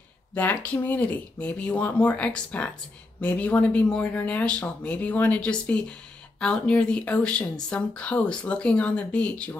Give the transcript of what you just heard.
That community, maybe you want more expats, maybe you want to be more international, maybe you want to just be out near the ocean, some coast, looking on the beach. You